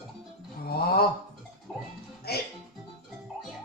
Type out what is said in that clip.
Oh. Ey.